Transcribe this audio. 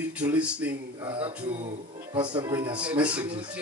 To listening to Pastor Ngwenya's messages.